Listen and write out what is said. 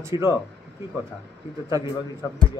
ছিল, কি কথা, কিন্তু চাকরি বাকরি সব কিছু।